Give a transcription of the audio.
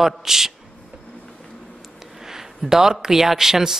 Dark reactions.